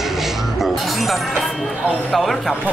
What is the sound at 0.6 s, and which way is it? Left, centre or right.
Music, centre.